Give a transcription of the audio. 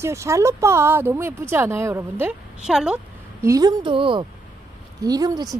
샬롯 봐. 너무 예쁘지 않아요, 여러분들? 샬롯? 이름도 진짜.